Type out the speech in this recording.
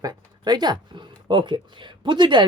ரைட்டா? ஓகே. புது.